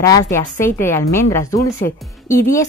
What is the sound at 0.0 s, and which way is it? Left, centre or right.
A woman's voice, centre.